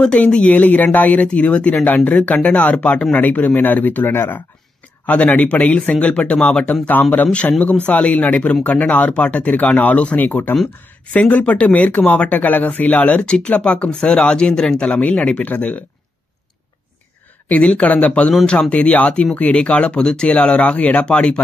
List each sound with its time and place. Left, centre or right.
0.2 s speech: left
5.0 s speech: left
6.9 s speech: left
13.2 s speech: centre
14.8 s speech: left
17.5 s speech: left
18.4 s speech: centre
18.7 s speech: left